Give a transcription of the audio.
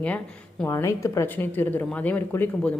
உங்கள் அனைத்து பிரச்சனையும் தீர்ந்துடும். அதே மாதிரி குளிக்கும்போது.